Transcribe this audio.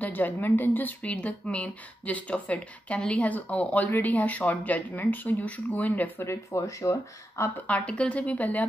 The judgment and just read the main gist of it. Kennelly has already has short judgment, so you should go and refer it for sure. आप article से भी पहले आप